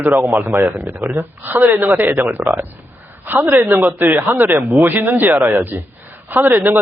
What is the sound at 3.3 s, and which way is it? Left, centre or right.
A man's voice, right.